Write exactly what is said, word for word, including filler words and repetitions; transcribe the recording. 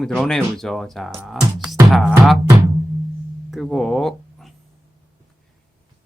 들어오네요, 그죠? 자, stop 끄고.